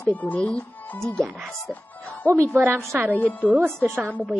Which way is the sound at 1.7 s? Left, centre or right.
Left.